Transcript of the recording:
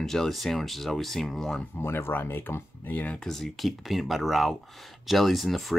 And jelly sandwiches always seem warm whenever I make them, you know, because you keep the peanut butter out, jelly's in the fridge.